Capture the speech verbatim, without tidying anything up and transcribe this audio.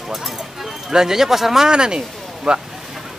Belanjanya pasar mana nih, Mbak?